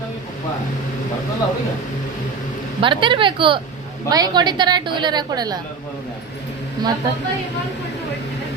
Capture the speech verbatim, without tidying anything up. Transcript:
ಪಪ್ಪ ಬರ್ತಲ್ಲ ಅವ್ರಿಗೆ. ಬರ್ತಿರ್ಬೇಕು. ಬೈಕ್ ಹೊಡಿತಾರ, ಟೂ ವೀಲರ್ ಕೊಡಲ್ಲ. ಮತ್ತ.